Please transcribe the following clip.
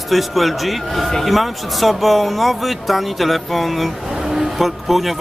Stoisku LG i mamy przed sobą nowy, tani telefon.